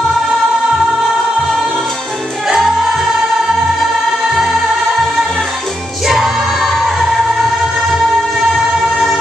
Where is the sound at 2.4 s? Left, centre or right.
Centre.